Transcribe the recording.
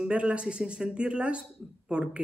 Verlas y sin sentirlas, porque